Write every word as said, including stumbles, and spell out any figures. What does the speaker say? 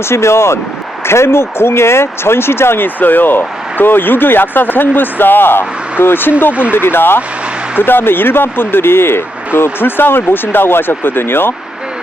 보시면 괴목공예 전시장이 있어요. 그 유교 약사 생불사 그 신도분들이나 그 다음에 일반 분들이 그 불상을 모신다고 하셨거든요.